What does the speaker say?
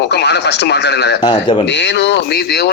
ఒక మాట ఫస్ట్ మాట్లాడిన. చెప్పండి. నేను మీ దేవుడు.